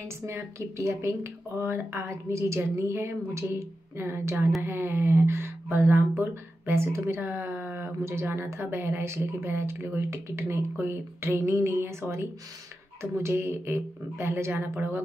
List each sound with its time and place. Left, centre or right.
0.3 s speech: right